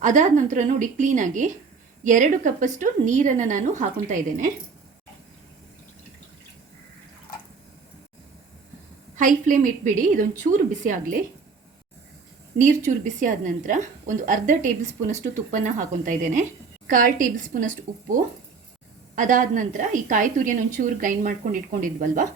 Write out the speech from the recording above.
ಅದಾದ ನಂತರ ನೋಡಿ, ಕ್ಲೀನಾಗಿ 2 ಕಪ್ಪಷ್ಟು ನೀರನ್ನು ನಾನು ಹಾಕೊತಾ ಇದ್ದೇನೆ. ಹೈ ಫ್ಲೇಮ್ ಇಟ್ಬಿಡಿ, ಇದೊಂದು ಚೂರು ಬಿಸಿ ಆಗಲಿ. ನೀರು ಚೂರು ಬಿಸಿ ಆದ ನಂತರ ಒಂದು ಅರ್ಧ ಟೇಬಲ್ ಸ್ಪೂನಷ್ಟು ತುಪ್ಪನ ಹಾಕೊತಾ ಇದ್ದೇನೆ. 1/4 ಟೇಬಲ್ ಸ್ಪೂನಷ್ಟು ಉಪ್ಪು. ಅದಾದ ನಂತರ ಈ ಕಾಯಿ ತುರಿಯನ್ನು ಒಂಚೂರು ಗ್ರೈಂಡ್ ಮಾಡ್ಕೊಂಡು ಇಟ್ಕೊಂಡಿದ್ವಲ್ವ,